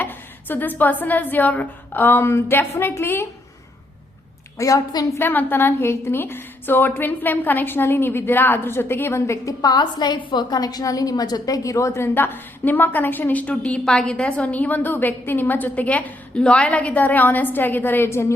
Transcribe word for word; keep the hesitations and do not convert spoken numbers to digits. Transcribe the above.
So this person is your definitely your twin flame ಅಂತ ನಾನು ಹೇಳ್ತೀನಿ. So twin flame connection ಅಲ್ಲಿ ನೀವಿದ್ದೀರಾ. ಅದ್ರ ಜೊತೆಗೆ ಒಂದು ವ್ಯಕ್ತಿ past life connection ಅಲ್ಲಿ ನಿಮ್ಮ ಜೊತೆಗೆ ಇರೋದ್ರಿಂದ ನಿಮ್ಮ ಕನೆಕ್ಷನ್ ಇಷ್ಟು ಡೀಪ್ ಆಗಿದೆ. ಸೊ ನೀವೊಂದು ವ್ಯಕ್ತಿ ನಿಮ್ಮ ಜೊತೆಗೆ ಲಾಯಲ್ ಆಗಿದ್ದಾರೆ, ಆನೆಸ್ಟಿ ಆಗಿದ್ದಾರೆ, ಜೆನ್ಯೂನ್.